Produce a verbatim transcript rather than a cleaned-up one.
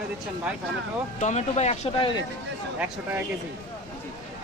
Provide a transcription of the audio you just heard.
দিচ্ছেন ভাই tomato? Tomato ভাই একশো টাকা কেজি। একশো টাকা কেজি।